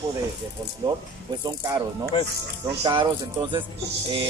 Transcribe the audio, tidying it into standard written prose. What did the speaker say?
De folclore, pues son caros, ¿no? Pues son caros, entonces.